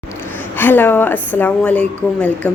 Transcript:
Hello, അസ്സലാമു അലൈക്കും. Welcome.